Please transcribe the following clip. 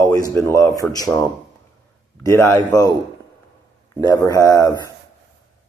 Always been love for Trump. Did I vote? Never have.